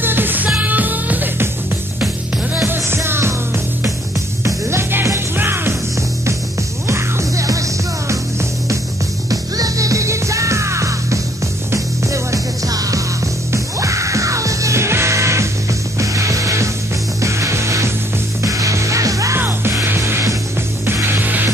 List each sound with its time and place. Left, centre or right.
0.0 s music: right
2.6 s music: right
4.6 s music: right
6.9 s music: right
9.3 s music: right
13.5 s music: right
19.3 s music: right